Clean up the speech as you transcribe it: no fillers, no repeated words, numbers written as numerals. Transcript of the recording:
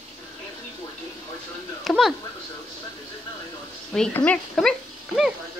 Come on. Wait, come here, come here, come here.